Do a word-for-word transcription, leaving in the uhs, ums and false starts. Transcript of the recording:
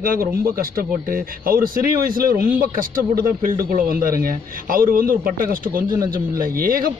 ரொம்ப கஷ்டப்பட்டு, அவர் சிறிய வயசுல ரொம்ப கஷ்டப்பட்டு தான் ஃபீல்டுக்குள்ளே வந்தாருங்க. அவர் வந்து ஒரு பட்ட கஷ்டம் கொஞ்சம் நஞ்சம் இல்லை, ஏக.